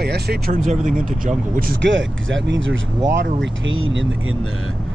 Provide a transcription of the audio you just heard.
Yesterday turns everything into jungle, which is good because that means there's water retained in the